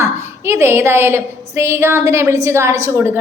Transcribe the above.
ഇതേതായാലും ശ്രീകാന്തിനെ വിളിച്ച് കാണിച്ചു കൊടുക്കണം.